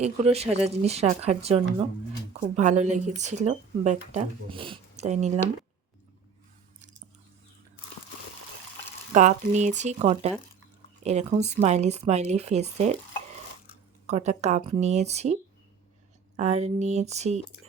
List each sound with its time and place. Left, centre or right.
0.0 s speech: right
9.1 s speech: right
14.1 s speech: right
16.4 s speech: right